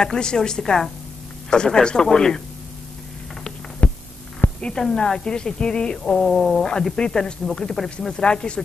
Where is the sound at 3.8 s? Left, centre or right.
Left.